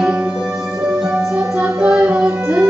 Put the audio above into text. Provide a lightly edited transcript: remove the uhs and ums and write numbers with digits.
Så tappar jag.